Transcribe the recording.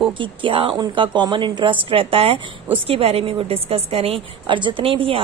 कि क्या उनका कॉमन इंटरेस्ट रहता है उसके बारे में वो डिस्कस करें। और जितने भी